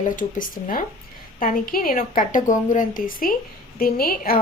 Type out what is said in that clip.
చూపిస్తున్నా. దానికి నేను ఒక కట్ట గోంగూరను తీసి దీన్ని